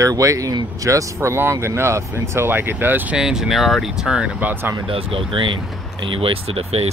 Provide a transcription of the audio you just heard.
They're waiting just for long enough until like it does change and they're already turned about time it does go green and you wasted a phase.